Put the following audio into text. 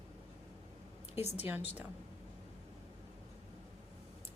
I zdjąć to.